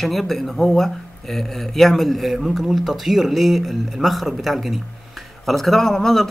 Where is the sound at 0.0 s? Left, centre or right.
Centre.